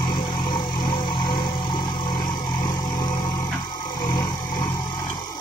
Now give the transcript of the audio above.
(no speech)